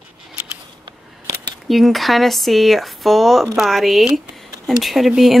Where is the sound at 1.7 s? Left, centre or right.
Centre.